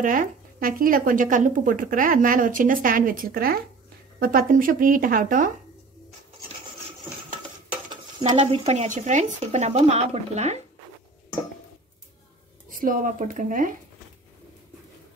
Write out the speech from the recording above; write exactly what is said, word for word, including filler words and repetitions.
நான் கீழே கொஞ்சம் கல்லுப்பு போட்டிருக்கிறேன். அது மேலே ஒரு சின்ன ஸ்டாண்ட் வச்சுருக்கிறேன். ஒரு பத்து நிமிஷம் ப்ரீ ஹீட் ஆகட்டும். நல்லா பீட் பண்ணியாச்சு ஃப்ரெண்ட்ஸ். இப்போ நம்ம மாவு போட்டுக்கலாம். ஸ்லோவாக போட்டுக்கோங்க.